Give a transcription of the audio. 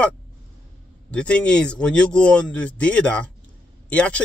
But the thing is, when you go on this data, it actually